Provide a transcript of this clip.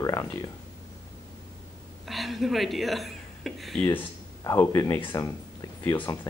Around you? I have no idea. You just hope it makes them feel something.